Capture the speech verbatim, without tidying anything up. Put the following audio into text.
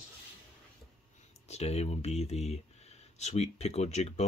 Today will be the sweet pickle jig.